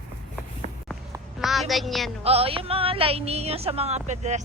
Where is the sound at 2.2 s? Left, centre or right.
Centre.